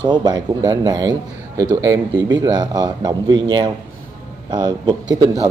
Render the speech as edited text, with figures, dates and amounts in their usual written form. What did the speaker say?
Số bạn cũng đã nản thì tụi em chỉ biết là động viên nhau, vực cái tinh thần.